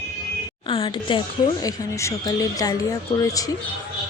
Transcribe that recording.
আর দেখো এখানে সকালে ডালিয়া করেছি।